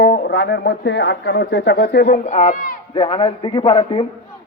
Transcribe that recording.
রানের মধ্যে আটকানোর চেষ্টা করেছে এবং যে হানাইল দিঘিপাড়া টিম।